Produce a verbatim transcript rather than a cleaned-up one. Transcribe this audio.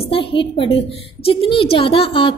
The heat produce. जितनी ज़्यादा आप।